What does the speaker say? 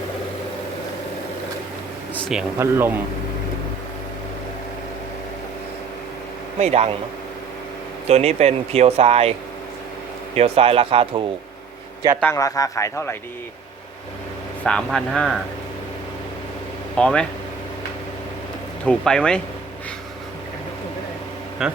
เสียงพัดลม ไม่ดังเนาะ ตัวนี้เป็นเพียวไซ เพียวไซราคาถูก จะตั้งราคาขายเท่าไหร่ดี 3,500 พอไหม ถูกไปไหม ฮะ?